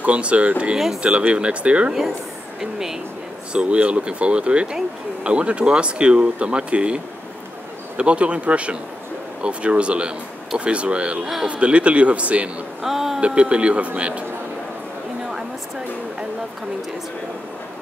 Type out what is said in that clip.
Concert in Tel Aviv next year. Yes, in May, yes. So we are looking forward to it. Thank you. I wanted to ask you, Tamaki, about your impression of Jerusalem, of Israel, of the little you have seen, the people you have met. You know, I must tell you, I love coming to Israel.